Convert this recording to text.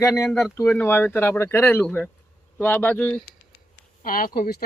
વીઘાની અંદર તુવેરનું વાવેતર આપણે કરેલું છે. તો આ બાજુ આ આખો વિસ્તાર.